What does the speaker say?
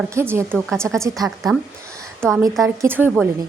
যেহেতু কাছাকাছি থাকতাম, তো আমি তার কিছুই বলিনি।